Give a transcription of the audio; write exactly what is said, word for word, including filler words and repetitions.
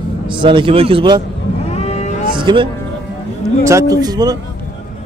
Sizlarniki ho'kiz, брат? Siznikimi? Necha aytib turibsiz buni?